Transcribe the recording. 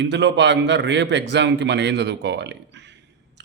ఇందులో భాగంగా రేపు ఎగ్జామ్కి మనం ఏం చదువుకోవాలి?